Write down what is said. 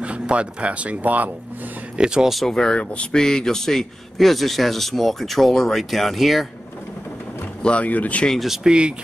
by the passing bottle. It's also variable speed. You'll see, because this has a small controller right down here, allowing you to change the speed.